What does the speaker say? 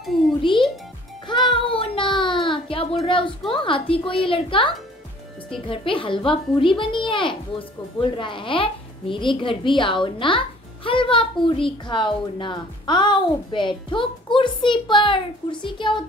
पूरी खाओ ना। क्या बोल रहा है उसको, हाथी को ये लड़का? उसके घर पे हलवा पूरी बनी है, वो उसको बोल रहा है मेरे घर भी आओ ना, हलवा पूरी खाओ ना, आओ बैठो कुर्सी पर। कुर्सी क्या होती?